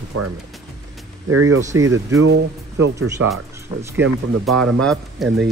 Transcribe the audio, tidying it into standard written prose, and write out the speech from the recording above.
Compartment. There you'll see the dual filter socks that skim from the bottom up and the